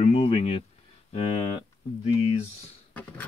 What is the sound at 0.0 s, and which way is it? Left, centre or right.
Speech, left.